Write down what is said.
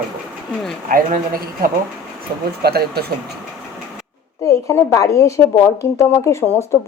আয়রনের জন্য কী খাবো? সবুজ পাতাযুক্ত সবজি। তো এইখানে বাড়ি এসে বর কিন্তু আমাকে সমস্ত।